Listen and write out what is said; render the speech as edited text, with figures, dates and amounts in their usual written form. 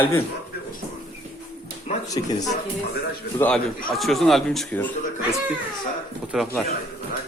Albüm. Çekiniz. Bu da albüm. Açıyorsun, albüm çıkıyor. Eski fotoğraflar.